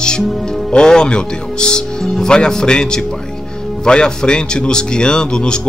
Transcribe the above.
Oh, meu Deus, vai à frente, Pai. Vai à frente, nos guiando, nos